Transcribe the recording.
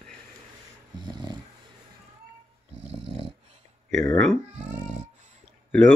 Here.